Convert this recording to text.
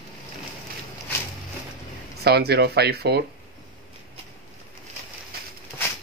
7054.